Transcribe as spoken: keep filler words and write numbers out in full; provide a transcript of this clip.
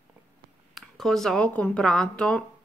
Cosa ho comprato?